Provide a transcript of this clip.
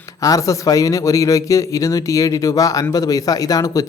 RSS 5-ന് ഒരു കിലോയ്ക്ക് 207 രൂപ 50 പൈസ. ഇതാണ്.